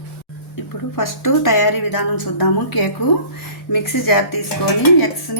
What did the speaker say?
ఇప్పుడు ఫస్ట్ తయారీ విధానం చూద్దాము. Cake mixie jar తీసుకొని ఎగ్స్ని.